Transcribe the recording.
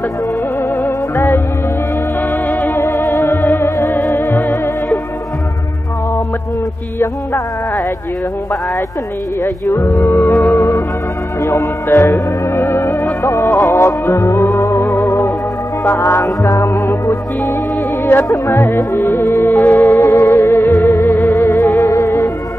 ទឹកដី អមិត្តជាងដែរយើងបែកគ្នាយូរ ខ្ញុំទៅតស៊ូសាងកម្ពុជាថ្មី។